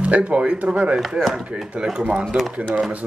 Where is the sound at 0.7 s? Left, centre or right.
Right.